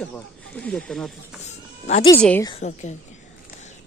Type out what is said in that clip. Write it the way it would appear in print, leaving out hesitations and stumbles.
ಆತೀಜೆ. Okay okay.